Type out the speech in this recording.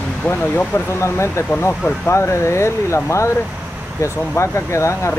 Bueno, yo personalmente conozco el padre de él y la madre, que son vacas que dan arriba.